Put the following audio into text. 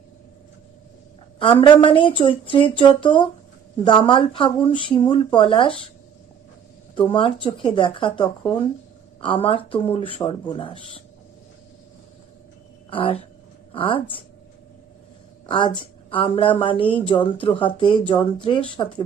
আমরা মানে চৈত্রের যত দামাল ফাগুন শিমুল পলাশ, তোমার চোখে দেখা তখন আমার তুমুল সর্বনাশ। আর আজ, আজ আমরা মানেই যন্ত্র হাতে যন্ত্রের সাথে।